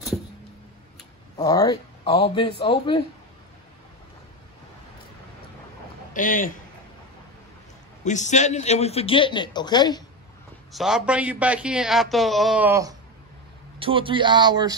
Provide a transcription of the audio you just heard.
All right, all vents open. And we setting it and we forgetting it, okay? So I'll bring you back in after 2 or 3 hours.